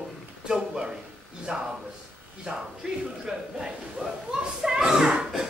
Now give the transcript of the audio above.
Don't worry, he's harmless. He's harmless. Treacle trap, that you were. What's that?